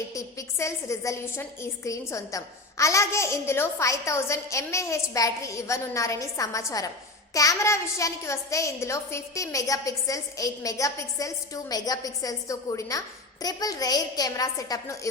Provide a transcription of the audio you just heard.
80 pixels resolution ఈ screen సొంతం. అలాగే ఇందులో 5000 mAh battery ఇవ్వనున్నారని సమాచారం. కెమెరా విషయానికి వస్తే ఇందులో 50 mega pixels, 8 mega pixels, 2 mega pixels తో కూడిన triple rare camera setup ను.